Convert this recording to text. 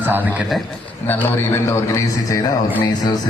സാധിക്കട്ടെ. നല്ലൊരു event organise ചെയ്ത ഓർഗനൈസേഴ്സ്.